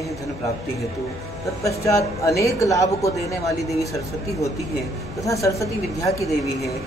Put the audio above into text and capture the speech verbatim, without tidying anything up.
हैं धन प्राप्ति हेतु। तत्पश्चात अनेक लाभ को देने वाली देवी सरस्वती होती है तथा सरस्वती विद्या की देवी है।